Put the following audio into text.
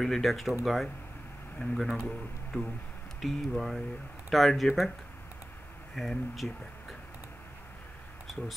Really desktop guy. I'm gonna go to TY TiredJPEG and JPEG. So